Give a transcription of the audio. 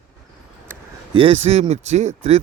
AC మిర్చి 3.